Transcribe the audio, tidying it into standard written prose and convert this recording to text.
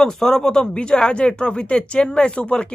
এবং সর্বপ্রথম বিজয় হাজারে ট্রফিতে চেন্নাই সুপার।